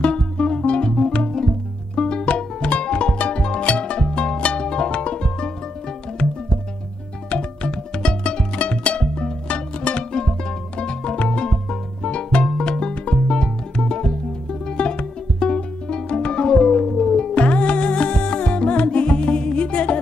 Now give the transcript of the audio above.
Amadi.